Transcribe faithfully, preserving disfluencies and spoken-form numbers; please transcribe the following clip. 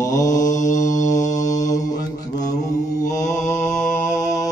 الله أكبر الله.